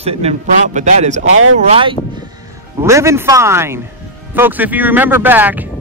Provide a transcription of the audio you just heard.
Sitting in front, but that is all right. Living fine. Folks, if you remember back,